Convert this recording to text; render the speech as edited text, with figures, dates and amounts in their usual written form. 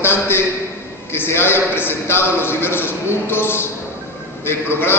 Importante que se hayan presentado los diversos puntos del programa.